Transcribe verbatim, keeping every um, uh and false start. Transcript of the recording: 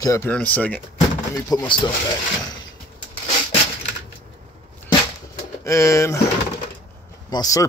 Cap here in a second. Let me put my stuff back. And my serpent.